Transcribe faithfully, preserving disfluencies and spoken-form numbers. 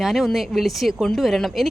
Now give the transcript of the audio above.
ഒന്ന് വിളിച്ച് കൊണ്ടുവരണം. എനിക്ക്.